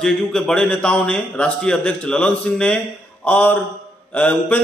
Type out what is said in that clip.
JDU के बड़े नेताओं ने, राष्ट्रीय अध्यक्ष ललन सिंह ने और उपेंद्र।